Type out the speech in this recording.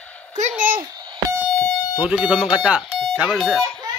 그런데 도둑이 도망갔다. 잡아주세요.